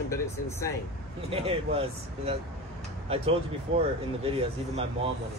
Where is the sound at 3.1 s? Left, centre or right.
Centre.